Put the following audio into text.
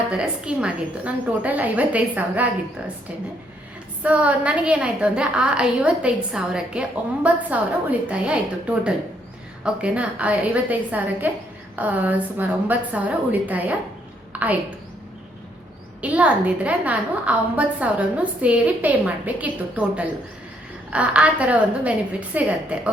ಥರ ಸ್ಕೀಮ್ ಆಗಿತ್ತು. ನನ್ನ ಟೋಟಲ್ 55,000 ಆಗಿತ್ತು ಅಷ್ಟೇ. ಸೊ ನನಗೇನಾಯಿತು ಅಂದರೆ, ಆ 55,000ಕ್ಕೆ 9,000 ಉಳಿತಾಯ ಆಯಿತು ಟೋಟಲ್, ಓಕೆನಾ? ಆ 55,000ಕ್ಕೆ ಸುಮಾರು 9,000 ಉಳಿತಾಯ ಆಯಿತು. ಇಲ್ಲ ಅಂದಿದ್ರೆ ನಾನು ಆ 9,000ವನ್ನು ಸೇರಿ ಪೇ ಮಾಡಬೇಕಿತ್ತು ಟೋಟಲ್. ಆ ಥರ ಒಂದು ಬೆನಿಫಿಟ್ ಸಿಗತ್ತೆ.